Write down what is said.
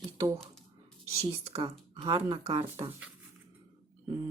Итог. Шістка. Гарна карта.